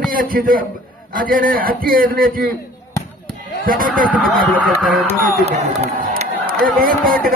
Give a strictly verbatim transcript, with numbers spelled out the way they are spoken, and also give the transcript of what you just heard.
अच्छी अजय ने अच्छी इतनी अच्छी जबरदस्त मुकाबला चलता है दोनों टीमों के बीच। एक और पॉइंट।